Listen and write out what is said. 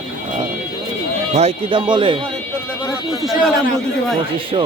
ভাই কি দাম বলে? 2500।